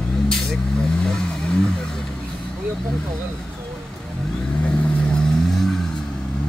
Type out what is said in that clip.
Breakfast.